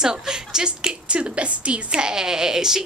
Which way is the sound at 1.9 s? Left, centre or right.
Centre.